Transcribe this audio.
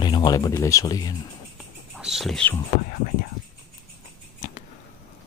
Asli sumpah ya men ya.